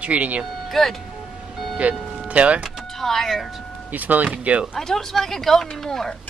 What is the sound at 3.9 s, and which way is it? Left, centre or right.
Speech, right.